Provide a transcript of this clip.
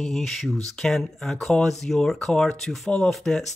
Issues can cause your car to fall off the